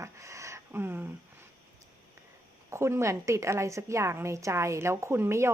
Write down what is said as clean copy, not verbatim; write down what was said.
คุณเหมือนติดอะไรสักอย่างในใจ แล้วคุณไม่ยอ